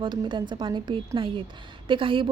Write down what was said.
तुम्ही त्यांचं पाणी पित नाही आहेत. ते काही.